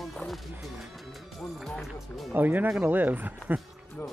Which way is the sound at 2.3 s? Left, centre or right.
Right.